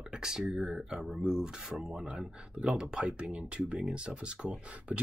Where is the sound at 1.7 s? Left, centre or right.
Centre.